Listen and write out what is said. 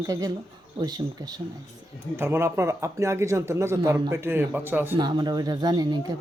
গেল ওই সমকে শোনাইছে। তার মানে আপনি আগে জানতেন না যে তার পেটে বাচ্চা আছে? না, আমরা ওইটা জানি না।